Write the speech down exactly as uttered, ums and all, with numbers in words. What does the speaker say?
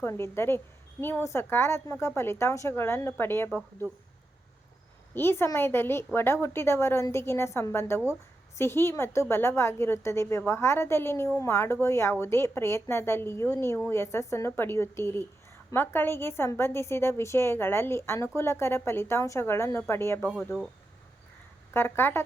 ಕೊಂಡಿದ್ದರೆ ನೀವು ಸಕಾರಾತ್ಮಕ ಫಲಿತಾಂಶಗಳನ್ನು ಪಡೆಯಬಹುದು. ಈ ಸಮಯದಲ್ಲಿ ಒಡಹುಟ್ಟಿದವರೊಂದಿಗಿನ ಸಂಬಂಧವು ಸಿಹಿ ಮತ್ತು ಬಲವಾಗಿರುತ್ತದೆ. ವ್ಯವಹಾರದಲ್ಲಿ ನೀವು ಮಾಡುವ ಯಾವುದೇ ಪ್ರಯತ್ನದಲ್ಲಿಯೂ ನೀವು ಯಶಸ್ಸನ್ನು ಪಡೆಯುತ್ತೀರಿ. ಮಕ್ಕಳಿಗೆ ಸಂಬಂಧಿಸಿದ ವಿಷಯಗಳಲ್ಲಿ ಅನುಕೂಲಕರ ಫಲಿತಾಂಶಗಳನ್ನು ಪಡೆಯಬಹುದು. ಕರ್ಕಾಟಕ.